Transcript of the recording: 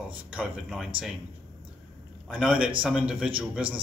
Of COVID-19. I know that some individual business